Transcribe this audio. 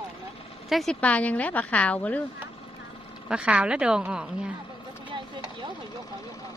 จักสิปลายังแล้วปลาขาวบ่หรือ ปลาขาวแล้วดองออกเนี่ย ผู้ใหญ่เสื้อเขียวเขายกเอายกเอา